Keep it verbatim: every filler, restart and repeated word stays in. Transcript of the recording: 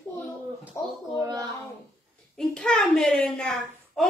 Hụrụ ọkwụrụ ahụ. Nke a mere na.